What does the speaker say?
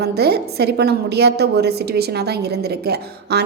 வந்து சரி பண்ண முடியாத ஒரு சுச்சுவேஷனாக தான் இருந்திருக்கு.